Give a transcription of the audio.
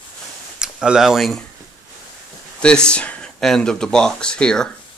allowing this end of the box here.